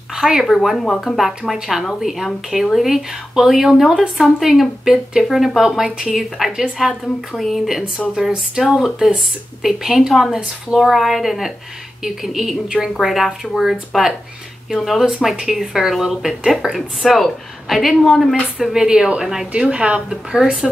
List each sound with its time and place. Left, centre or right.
0.1 s a woman's voice: centre
0.5 s speech: centre
8.1 s a woman's voice: centre
18.7 s a woman's voice: centre
19.7 s a woman's voice: right